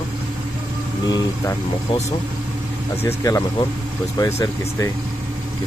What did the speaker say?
Ni tan mojoso. Así es que a lo mejor pues puede ser que esté.